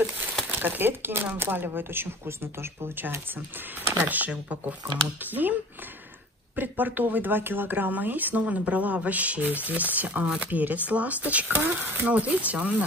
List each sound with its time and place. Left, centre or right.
0.5 s speech: right
6.5 s speech: right
12.1 s speech: right